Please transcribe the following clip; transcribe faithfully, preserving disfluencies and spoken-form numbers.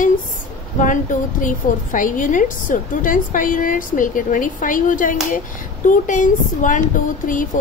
One two three four five units, so two times five units मिलके twenty five हो जाएंगे। Two tens one two three four.